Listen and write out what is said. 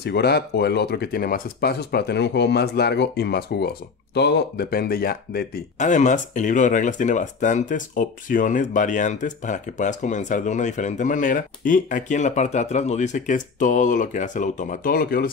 Ziggurat o el otro que tiene más espacios para tener un juego más largo y más jugoso. Todo depende ya de ti. Además, el libro de reglas tiene bastantes opciones, variantes para que puedas comenzar de una diferente manera. Y aquí en la parte de atrás nos dice qué es todo lo que hace el automa. Todo lo que yo les